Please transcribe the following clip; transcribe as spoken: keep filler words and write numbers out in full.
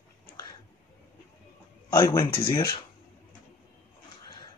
I went there.